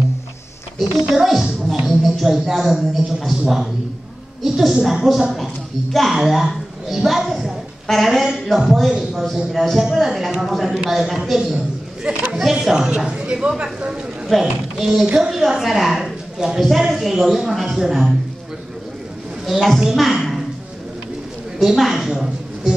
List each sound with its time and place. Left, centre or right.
0.7 s a woman's voice: centre
1.9 s a sound: centre
2.4 s a woman's voice: centre
7.8 s a woman's voice: centre
12.0 s a sound: right
12.4 s speech: centre
14.2 s a woman's voice: centre
19.4 s a woman's voice: centre
21.5 s a woman's voice: centre
22.1 s a sound: centre